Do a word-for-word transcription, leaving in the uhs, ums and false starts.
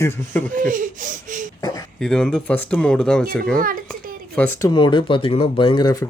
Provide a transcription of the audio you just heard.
இது வந்து first mode தான் வச்சுருக்கேன். அடிச்சுட்டே இருக்கு. ஃபஸ்ட்டு மோடு பார்த்தீங்கன்னா பயங்கர எஃபெக்ட்.